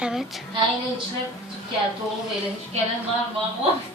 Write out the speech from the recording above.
Evet. Hə, elə heçlər gəl, dolub elə heç gələn var mı?